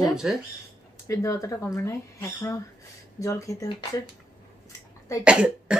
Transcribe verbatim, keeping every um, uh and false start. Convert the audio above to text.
কমছে কিন্তু অতটা কমে নাই, এখনো জল খেতে হচ্ছে। তাই।